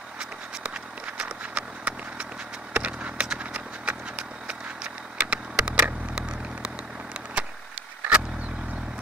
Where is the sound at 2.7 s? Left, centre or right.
Right.